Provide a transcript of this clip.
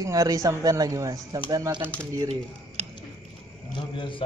Ngeri sampean lagi, Mas. Sampean makan sendiri. Udah biasa.